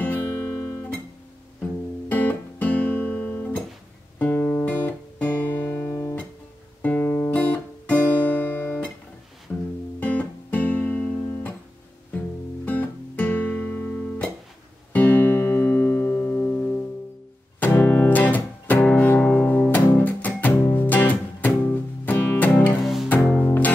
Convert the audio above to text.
(no speech)